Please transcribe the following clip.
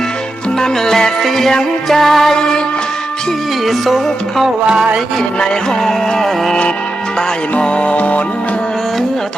นั่นแหละเสียงใจ พี่ซุกเข้าไว้ในห้องใต้หมอนเนื้อ